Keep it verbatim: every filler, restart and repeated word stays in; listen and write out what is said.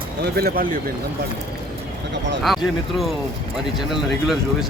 તમે પેલે પાડી લ્યો બેન, તમે પાડી લ્યો. કાકા પાડો. જે મિત્રો મારી ચેનલને રેગ્યુલર જોવે છે.